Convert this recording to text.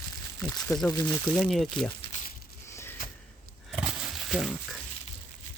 Як сказав би мій Коляня, як я. Так.